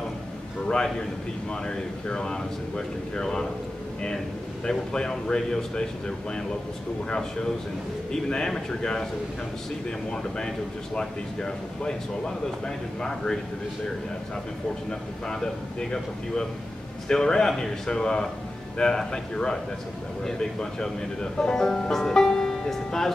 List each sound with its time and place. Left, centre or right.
0.7 s speech: centre
4.6 s speech: centre
14.9 s speech: centre